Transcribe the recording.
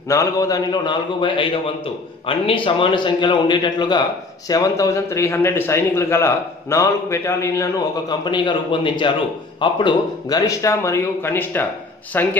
నాలుగవ దానిలో 4/5 వంతు అన్ని సమాన సంఖ్యలో ఉండేటట్లుగా 7300 సైనికులు గల 4 బెటాలియన్లను ఒక కంపెనీగా రూపొందించారు. అప్పుడు గరిష్ట మరియు కనిష్ట సంఖ్య.